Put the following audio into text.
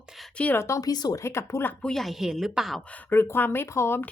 ที่เราต้องพิสูจน์ให้กับผู้หลักผู้ใหญ่เห็นหรือเปล่า หรือความไม่พร้อม